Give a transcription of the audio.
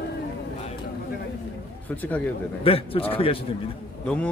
솔직하게 해도 되나요? 네, 솔직하게 하시면 됩니다. 너무.